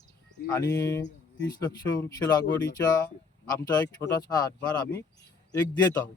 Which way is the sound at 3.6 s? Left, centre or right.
Centre.